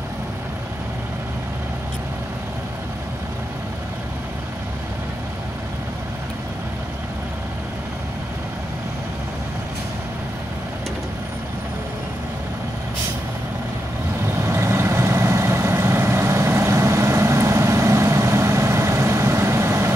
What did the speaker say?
(no speech)